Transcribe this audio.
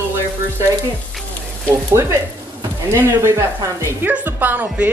There for a second. We'll flip it, and then it'll be about time to eat. Here's the final fish.